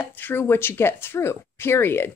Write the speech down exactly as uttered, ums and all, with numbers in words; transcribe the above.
Through what you get through, period.